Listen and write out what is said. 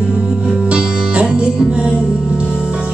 And it made.